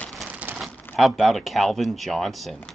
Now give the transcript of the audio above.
How about a Calvin Johnson?